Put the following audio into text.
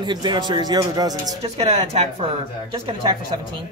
Hits damage triggers, the other doesn't. Just gonna attack for 17.